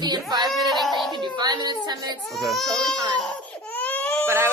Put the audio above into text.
In 5 minute increments, you can do 5 minutes, 10 minutes. Okay. Totally fine. But I